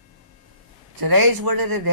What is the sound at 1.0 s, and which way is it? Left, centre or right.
Speech, right.